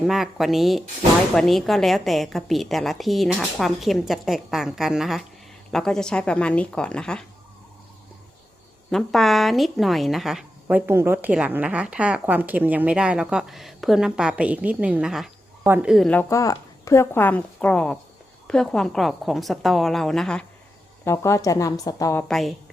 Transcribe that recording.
มากกว่านี้น้อยกว่านี้ก็แล้วแต่กะปิแต่ละที่นะคะ ความเค็มจะแตกต่างกันนะคะ เราก็จะใช้ประมาณนี้ก่อนนะคะ น้ำปลานิดหน่อยนะคะ ไว้ปรุงรสทีหลังนะคะ ถ้าความเค็มยังไม่ได้เราก็เพิ่มน้ำปลาไปอีกนิดนึงนะคะ ก่อนอื่นเราก็เพื่อความกรอบของสตอเรานะคะ เราก็จะนำสตอไป